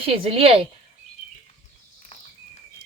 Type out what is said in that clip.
शिजली आहे.